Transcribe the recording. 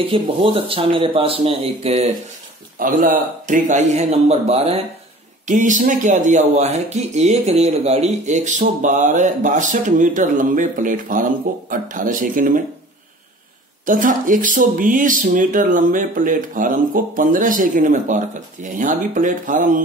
देखिए बहुत अच्छा मेरे पास में एक अगला ट्रिक आई है नंबर 12 कि इसमें क्या दिया हुआ है कि एक रेलगाड़ी 162 मीटर लंबे प्लेटफार्म को 18 सेकंड में तथा 120 मीटर लंबे प्लेटफार्म को 15 सेकंड में पार करती है। यहां भी प्लेटफार्म